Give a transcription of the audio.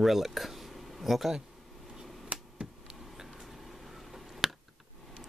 Relic. Okay.